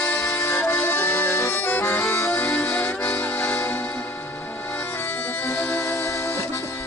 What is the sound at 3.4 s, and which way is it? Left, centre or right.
Music, left.